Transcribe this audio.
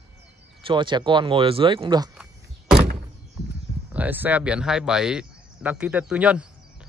Cho trẻ con ngồi ở dưới cũng được. Đấy, xe biển 27 đăng ký tên tư nhân.